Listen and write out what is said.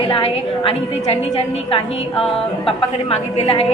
आहे आणि इथे ज्यांनी ज्यांनी काही बाप्पाकडे मागितलेलं आहे.